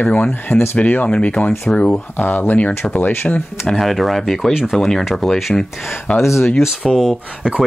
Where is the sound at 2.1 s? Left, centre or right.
Left.